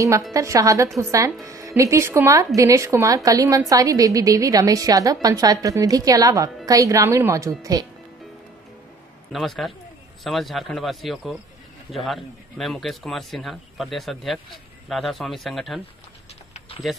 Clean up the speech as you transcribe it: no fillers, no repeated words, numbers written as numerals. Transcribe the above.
अख्तर, शहादत हुसैन, नीतीश कुमार, दिनेश कुमार, कलीम अंसारी, बेबी देवी, रमेश यादव, पंचायत प्रतिनिधि के अलावा कई ग्रामीण मौजूद थे। नमस्कार, समस्त झारखंड वासियों को जोहार। मैं मुकेश कुमार सिन्हा, प्रदेश अध्यक्ष, राधा स्वामी संगठन। जैसे।